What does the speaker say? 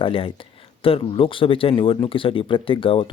आले आहेत. तर लोकसभेच्या निवडणुकीसाठी प्रत्येक गावातून.